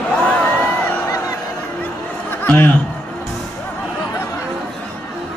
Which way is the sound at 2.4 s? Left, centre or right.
Left.